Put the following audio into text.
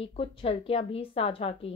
कुछ झलकियां भी साझा की।